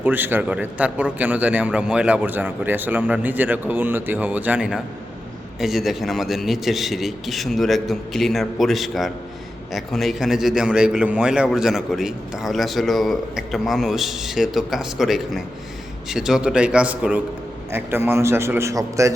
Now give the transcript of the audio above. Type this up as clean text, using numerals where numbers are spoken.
পরিষ্কার করে, তারপরও কেন জানি আমরা ময়লা আবর্জনা করি। আসলে আমরা নিজেরা খুব উন্নতি হব জানি না। এই যে দেখেন আমাদের নিচের সিঁড়ি কি সুন্দর একদম ক্লিন আর পরিষ্কার। এখন এইখানে যদি আমরা এগুলো ময়লা আবর্জনা করি তাহলে আসলে একটা মানুষ, সে তো কাজ করে এখানে, সে যতটাই কাজ করুক, একটা মানুষ আসলে সপ্তাহে।